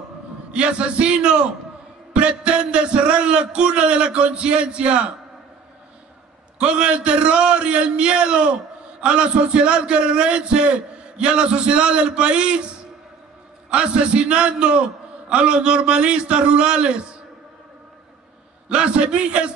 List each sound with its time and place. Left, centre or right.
0.5 s a man's voice: right
6.6 s a man's voice: right
18.7 s a man's voice: right